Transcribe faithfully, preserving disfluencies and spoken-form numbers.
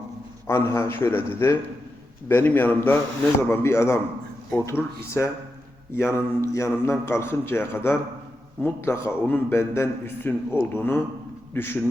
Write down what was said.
Anha şöyle dedi. Benim yanımda ne zaman bir adam oturur ise yanın, yanımdan kalkıncaya kadar mutlaka onun benden üstün olduğunu düşünmüştüm.